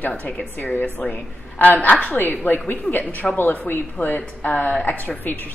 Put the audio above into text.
Don't take it seriously. Actually, like, we can get in trouble if we put extra features.